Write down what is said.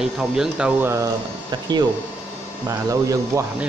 ធំយើងទៅចាស់ភ្ញៀវ។ បាទ ឥឡូវយើងវាស់នេះ។